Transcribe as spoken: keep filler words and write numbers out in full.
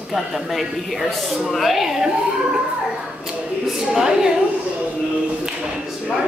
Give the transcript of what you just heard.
Got the baby hair slaying. Slaying. Slaying.